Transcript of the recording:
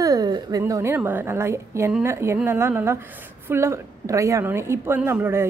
வெந்தோடனே நம்ம நல்லா எண்ணெய்லாம் நல்லா ஃபுல்லாக ட்ரை ஆனோடனே இப்போ வந்து நம்மளோட.